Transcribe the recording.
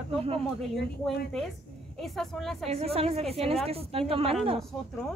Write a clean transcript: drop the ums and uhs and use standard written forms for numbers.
Como delincuentes. Esas son las acciones que se están tomando. Para nosotros.